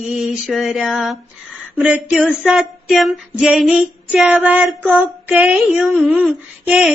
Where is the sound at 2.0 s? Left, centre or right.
Centre.